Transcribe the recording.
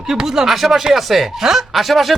কি বুঝলাম? আশেপাশে আছে। হ্যাঁ? আশেপাশে।